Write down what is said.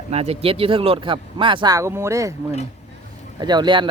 น่าจะเก็ตอยู่เทิงรถครับ มาช้ากว่าหมู่เด้มื้อนี้ เขาเจ้าแล่น